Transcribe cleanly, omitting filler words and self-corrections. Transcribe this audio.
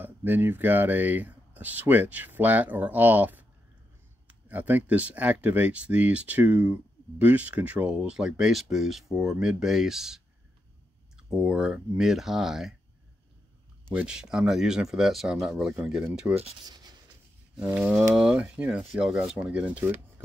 Then you've got a switch, flat or off. I think this activates these two boost controls, like bass boost for mid bass or mid high, which I'm not using for that, so I'm not really going to get into it. You know, if y'all guys want to get into it,